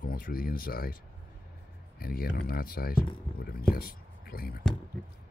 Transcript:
Going through the inside. And again on that side would have been just gleaming.